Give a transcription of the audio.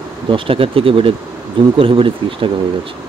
10 টাকার থেকে বেড়ে দুম করে বেড়ে 30 টাকা হয়ে গেছে।